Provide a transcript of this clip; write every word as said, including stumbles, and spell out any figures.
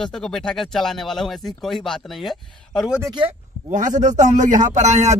दोस्तों को बैठा कर चलाने वाला हूँ, ऐसी कोई बात नहीं है। और वो देखिए वहां से दोस्तों हम लोग यहाँ पर आए हैं।